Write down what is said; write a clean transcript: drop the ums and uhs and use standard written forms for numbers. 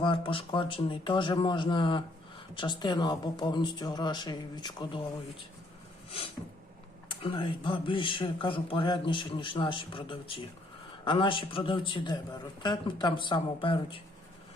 Товар пошкоджений, теж можна частину або повністю грошей відшкодовують. Навіть більше, кажу, порядніше, ніж наші продавці. А наші продавці де беруть? Там само беруть.